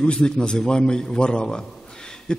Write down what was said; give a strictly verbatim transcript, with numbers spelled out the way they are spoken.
Узник, называемый Варавва. И